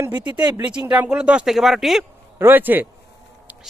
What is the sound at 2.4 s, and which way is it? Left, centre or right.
Speech, right.